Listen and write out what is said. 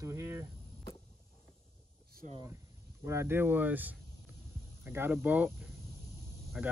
Through here. So what I did was I got a bolt, I got